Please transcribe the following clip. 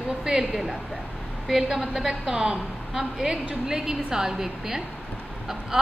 वो फ़ेल कहलाता है। फ़ेल का मतलब है काम। हम एक जुमले की मिसाल देखते हैं। अब।